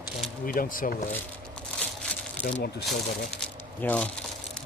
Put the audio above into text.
We don't sell the, don't want to sell the rough. Yeah.